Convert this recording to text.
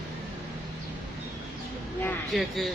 Nah. Oke.